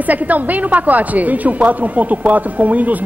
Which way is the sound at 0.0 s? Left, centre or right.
Right.